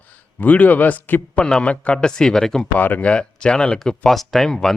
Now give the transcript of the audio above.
வீடியோவை ஸ்கிப் பண்ணாமல் கடைசி வரைக்கும் பாருங்கள். சேனலுக்கு ஃபஸ்ட் டைம்.